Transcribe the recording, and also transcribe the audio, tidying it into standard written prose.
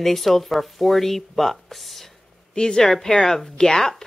They sold for 40 bucks. These are a pair of Gap.